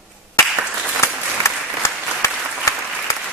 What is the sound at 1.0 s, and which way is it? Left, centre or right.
Applause, left.